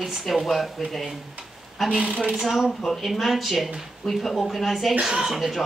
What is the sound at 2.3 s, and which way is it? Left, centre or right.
Speech, centre.